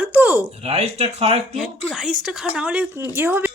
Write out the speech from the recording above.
তো রাইসটা খা একটু। একটু রাইসটা খা, না হলে ইয়ে হবে।